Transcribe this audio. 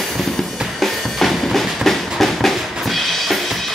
(no speech)